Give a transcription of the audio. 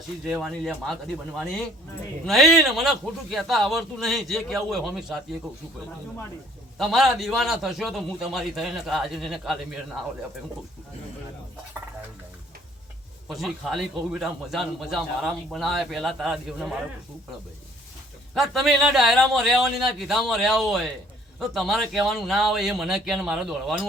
જ રહેવાની લે, માં કદી બનવાની નહીં. ને મને ખોટું કહેતા આવડતું નહીં. જે કહેવું હોય હોમી સાથીએ કહું છું ભાઈ. તમારા દીવાના થશો તો હું તમારી થઈ ને આજે ને કાલે મેળ ના આવે લે ભાઈ, હું કહું છું. પછી ખાલી કહું બેટા, મજા ને મજા મારા બનાવે પેલા તારા દેવને મારે પૂછવું પડે ભાઈ. તમે એના ડાયરામાં રહ્યા હોય ને એના કીધામાં રહ્યા હોય તો તમારે કહેવાનું ના આવે, એ મને કહે ને મારે દોડવાનું.